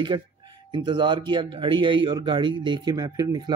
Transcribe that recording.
का इंतज़ार किया, गाड़ी आई और गाड़ी लेके मैं फिर निकला।